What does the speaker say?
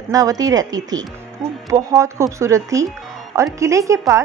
रत्नावती रहती थी। वो बहुत खूबसूरत थी और किले के पास।